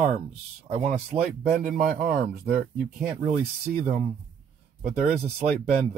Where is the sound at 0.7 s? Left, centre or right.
Right.